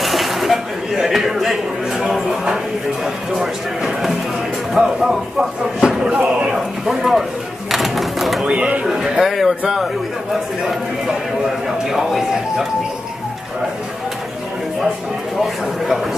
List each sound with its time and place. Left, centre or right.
0.0 s a sound: centre
4.7 s speech: centre
6.0 s a sound: right
6.9 s a man's voice: centre
7.7 s sewing machine: centre
8.5 s speech: right
8.8 s a man's voice: centre
11.6 s speech: centre
15.4 s a man's voice: centre